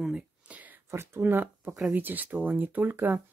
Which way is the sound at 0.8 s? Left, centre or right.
Right.